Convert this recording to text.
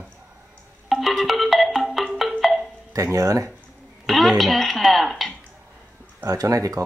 Thẻ nhớ này, USB này. Ở chỗ này thì có.